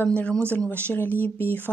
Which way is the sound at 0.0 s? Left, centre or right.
Centre.